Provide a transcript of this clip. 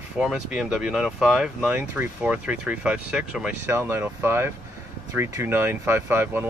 Performance BMW, 905-934-3356, or my cell 905-329-5511.